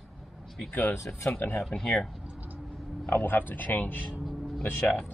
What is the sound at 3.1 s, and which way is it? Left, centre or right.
A man's voice, left.